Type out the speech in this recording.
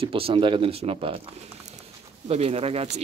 Si possa andare da nessuna parte. Va bene ragazzi.